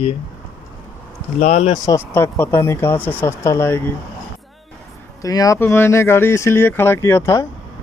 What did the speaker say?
लाल है सस्ता, पता नहीं कहाँ से सस्ता लाएगी। तो यहाँ पे मैंने गाड़ी इसीलिए खड़ा किया था।